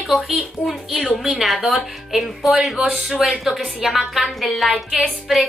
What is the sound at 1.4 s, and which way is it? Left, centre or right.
A woman's voice, centre.